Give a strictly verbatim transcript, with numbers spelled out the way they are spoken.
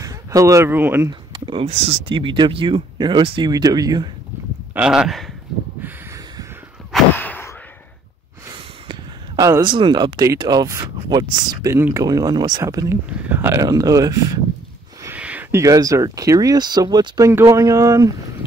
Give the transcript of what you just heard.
Hello everyone, this is D B W, your host D B W. Uh, uh, this is an update of what's been going on, what's happening. I don't know if you guys are curious of what's been going on.